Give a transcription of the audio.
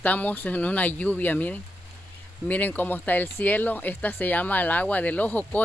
Estamos en una lluvia, miren. Miren cómo está el cielo. Esta se llama el agua del Ojocote.